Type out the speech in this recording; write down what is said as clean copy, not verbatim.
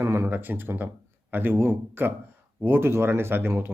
మనం రక్షించుకుందాం. అది ఒక్క ఓటు ద్వారానే సాధ్యమవుతుంది.